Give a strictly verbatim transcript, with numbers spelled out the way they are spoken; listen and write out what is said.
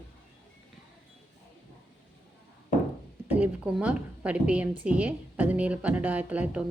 திலீப் குமார், படிப்பு எம்சிஏ, பதினேழு பன்னெண்டு ஆயிரத்தி தொள்ளாயிரத்தி.